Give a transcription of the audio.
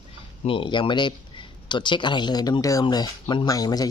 นี่ยังไม่ได้ ตรวจเช็คอะไรเลยเดิมๆเลย มันใหม่มันจะ